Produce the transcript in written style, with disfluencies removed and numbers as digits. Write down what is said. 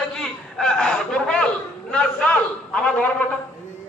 কি দুর্বল না জাল আমার ধর্মটা?